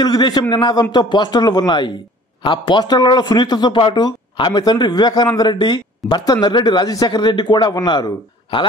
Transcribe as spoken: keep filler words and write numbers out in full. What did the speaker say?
తెలుగుదేశం నినాదంతో పోస్టర్లు ఉన్నాయి. ఆ పోస్టర్లలో సునీతతో పాటు ఆమె తండ్రి వివేకానందరెడ్డి, భర్త నర్రెడ్డి రాజశేఖర రెడ్డి కూడా ఉన్నారు. అలా.